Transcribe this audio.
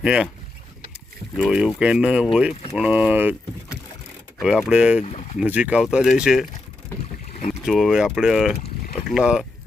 હે, જો એવું કંઈ ન હોય, પણ હવે આપણે નજીક આવતા જાય છે. અને જો હવે આપણે આટલા.